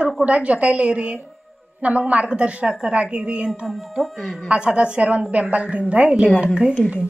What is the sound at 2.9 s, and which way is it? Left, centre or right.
Speech, right.